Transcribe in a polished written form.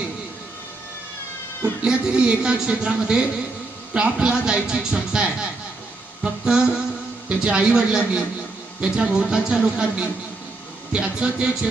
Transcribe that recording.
कुठल्या तरी एका क्षेत्रामध्ये टॉपला जायची क्षमता आहे. फक्त त्याच्या आई वडिलांनी, त्याच्या भोवतालच्या लोकांनी त्याचं ते क्षेत्र.